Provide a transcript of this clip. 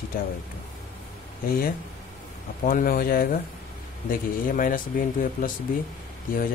Theta by 2, यही है, upon में हो जाएगा। देखिए a minus b into a plus b, ये हो।